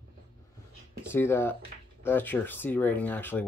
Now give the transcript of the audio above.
See that? That's your C rating actually.